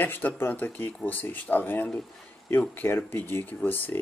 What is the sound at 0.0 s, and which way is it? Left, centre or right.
Speech, left.